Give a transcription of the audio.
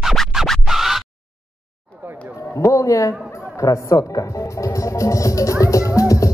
Молния, красотка.